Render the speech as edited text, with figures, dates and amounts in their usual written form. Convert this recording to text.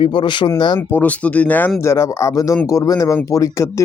Preparation নেন, প্রস্তুতি নেন যারা আবেদন করবেন এবং পরীক্ষার্থী।